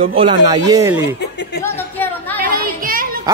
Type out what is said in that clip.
O la Nayeli. Yo no quiero nada. ¿Pero y qué es lo